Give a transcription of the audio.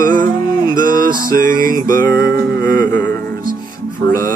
The singing birds fly.